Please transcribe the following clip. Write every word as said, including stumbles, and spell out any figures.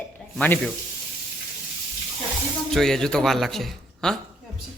માની પીવું જોઈએ, હજુ તો વાર લાગશે. હા.